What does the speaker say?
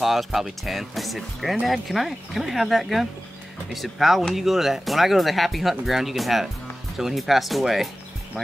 I was probably 10. I said, "Granddad, can I have that gun?" And he said, "Pal, when I go to the happy hunting ground, you can have it." So when he passed away, my